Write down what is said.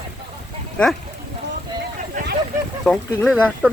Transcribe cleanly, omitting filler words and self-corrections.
ฮะ สองกิ่งเลยนะต้น